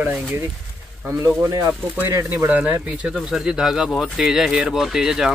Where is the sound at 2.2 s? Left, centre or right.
Right.